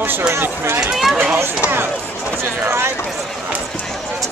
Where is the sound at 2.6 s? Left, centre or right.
Right.